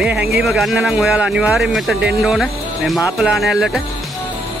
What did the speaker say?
මේ හැඟීම ගන්න නම් ඔයාලා අනිවාර්යෙන් මෙතනට එන්න ඕන මේ මාපලාන ඇල්ලට.